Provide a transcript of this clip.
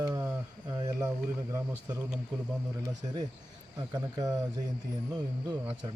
ಎಲ್ಲ ಊರಿನ ಗ್ರಾಮಸ್ಥರು, ನಮ್ಮ ಕುಲ ಬಾಂಧವರೆಲ್ಲ ಸೇರಿ ಕನಕ ಜಯಂತಿಯನ್ನು ಇಂದು ಆಚರಣೆ.